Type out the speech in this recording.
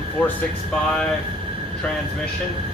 465 transmission.